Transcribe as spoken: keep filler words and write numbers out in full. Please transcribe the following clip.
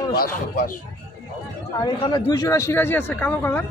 পাঁচশো পাঁচশো। আর এখানে দুই জোড়া সিরাজি আছে কালো কালার।